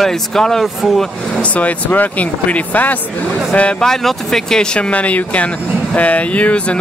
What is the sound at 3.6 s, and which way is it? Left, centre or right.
Speech, centre.